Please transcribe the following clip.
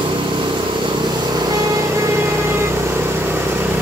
(no speech)